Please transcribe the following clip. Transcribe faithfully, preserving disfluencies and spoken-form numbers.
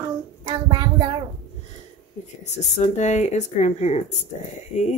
Okay, so Sunday is Grandparents' Day.